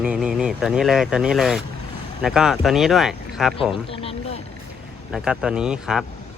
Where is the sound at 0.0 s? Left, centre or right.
Centre.